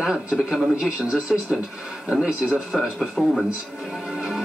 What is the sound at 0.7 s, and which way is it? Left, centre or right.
Speech, centre.